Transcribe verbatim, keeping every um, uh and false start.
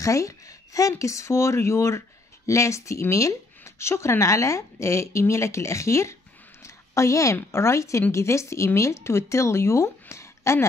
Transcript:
خير. Thanks for your last email. شكرا على إيميلك الأخير. I am writing this email to tell you. أنا.